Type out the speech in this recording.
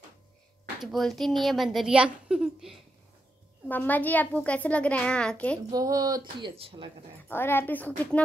जो बोलती नहीं है बंदरिया। मम्मा जी आपको कैसे लग रहा है यहाँ आके? बहुत ही अच्छा लग रहा है। और आप इसको कितना